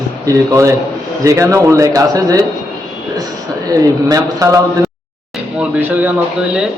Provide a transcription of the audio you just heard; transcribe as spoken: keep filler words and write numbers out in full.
করে, যেখানে উল্লেখ আছে যে এই সালাউদ্দিন মূল বিষয় জ্ঞান হইলে।